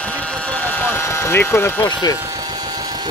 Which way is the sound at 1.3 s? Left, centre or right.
Left.